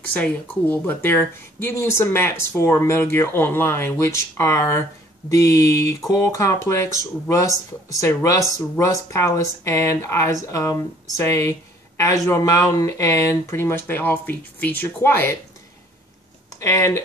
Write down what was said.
Say cool, but they're giving you some maps for Metal Gear Online, which are the Coral Complex, Rust Palace, and say Azure Mountain, and pretty much they all feature Quiet. And